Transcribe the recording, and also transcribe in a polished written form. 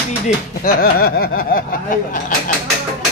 Pwede. Ay, wala.